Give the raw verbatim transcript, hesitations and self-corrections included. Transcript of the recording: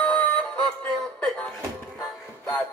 Looking bitch.